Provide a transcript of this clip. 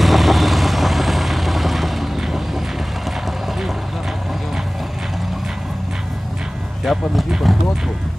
Сейчас, подожди, посмотрим.